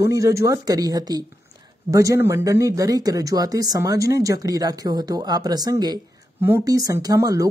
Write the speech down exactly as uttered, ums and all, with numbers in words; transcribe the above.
રજૂઆત કરી હતી. ભજન મંડળની દરેક રજૂઆતે સમાજને જકડી રાખ્યો હતો. આ પ્રસંગે મોટી સંખ્યામાં લોકો.